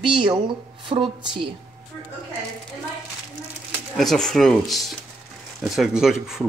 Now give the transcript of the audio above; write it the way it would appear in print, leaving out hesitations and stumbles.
Bill fruit tea. Fruit, okay. It might be It's a fruits. It's exotic fruit.